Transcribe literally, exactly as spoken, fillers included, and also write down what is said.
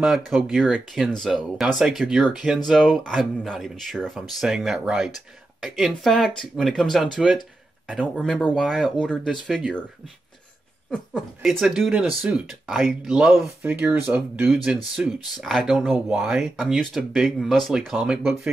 Kogure Kenzo. Now I say Kogure Kenzo, I'm not even sure if I'm saying that right. In fact, when it comes down to it, I don't remember why I ordered this figure. It's a dude in a suit. I love figures of dudes in suits. I don't know why. I'm used to big, muscly comic book figures.